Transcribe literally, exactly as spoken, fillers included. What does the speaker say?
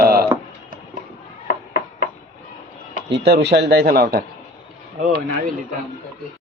इथं ऋषाली ताईचं नाव टाक. हो, नाव लिहितं.